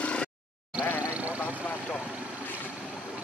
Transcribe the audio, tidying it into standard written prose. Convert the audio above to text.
ណែឯងមកដល់ស្លាប់ចុះ។